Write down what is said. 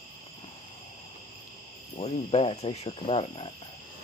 Boy, these bats, they sure come out at night.